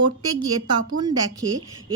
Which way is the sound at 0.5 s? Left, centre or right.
Right.